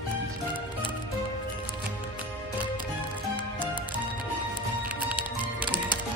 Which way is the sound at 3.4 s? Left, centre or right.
Centre.